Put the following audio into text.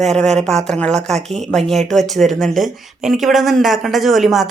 വേറെ വേറെ പാത്രങ്ങളിലൊക്കെ ആക്കി ഭംഗിയായിട്ട് വെച്ച് തരുന്നുണ്ട്. എനിക്കിവിടെ നിന്ന് ഉണ്ടാക്കേണ്ട ജോലി മാത്രം.